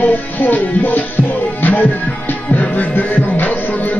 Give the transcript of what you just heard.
More clothes, more clothes, more. Every day I'm hustling.